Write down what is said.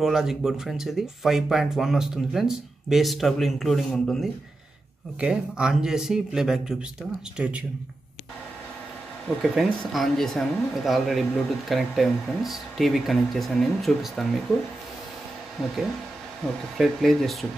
Pro Logic board friends. ఇది 5.1 వస్తుంది friends, base trouble including ఉంటుంది. ఓకే, ఆన్ చేసి ప్లేబ్యాక్ చూపిస్తా, stay tune. Okay friends, on చేశాను. ఇది already Bluetooth connect అయ్యింది friends. TV connect చేశాను నేను, చూపిస్తాను మీకు. Okay okay play చేసి చూపిస్తాను.